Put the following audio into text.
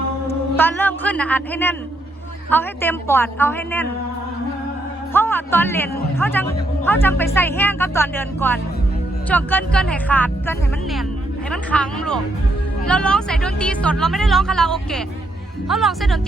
ตอนเริ่มขึ้นนะอัดให้แน่น เอาให้เต็มปอด เอาให้แน่น เพราะว่าตอนเล่นเขาจังไปใส่แห้งกับตอนเดินก่อน ช่วงเกินเกินให้ขาด เกินให้มันแน่น ให้มันขังลูก เราร้องใส่ดนตรีสด เราไม่ได้ร้องคาราโอเกะเขาร้องใส่ดนตรี